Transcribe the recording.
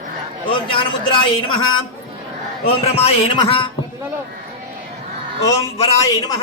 ఓం జ్ఞానముద్రాయై నమః. ఓం రమాయై నమః. ఓం వరాయై నమః.